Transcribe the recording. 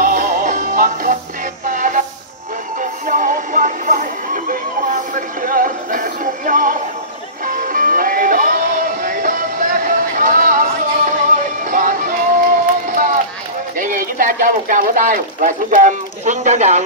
Bằng con tim ta đã cùng nhau vai vai, vinh quang ta chia sẻ cùng nhau. Ngày đó sẽ không xa rồi và chúng ta. Đề nghị chúng ta cho một tràng vỗ tay và xin trân trọng.